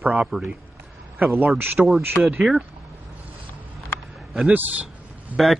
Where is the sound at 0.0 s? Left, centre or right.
Right.